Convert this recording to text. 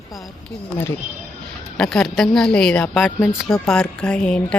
Park ఇది మరి నాకు అర్థం కాలేదు, అపార్ట్మెంట్స్లో పార్కా ఏంట.